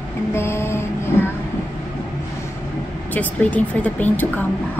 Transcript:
And then, yeah. Just waiting for the pain to come.